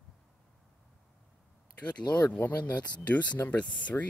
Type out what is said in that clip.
Good Lord, woman, that's deuce number 3.